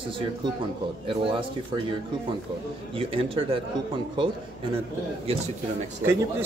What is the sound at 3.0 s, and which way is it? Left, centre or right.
Speech, right.